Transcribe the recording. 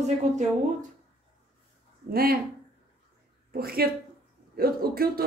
Fazer conteúdo, né? Porque o que eu tô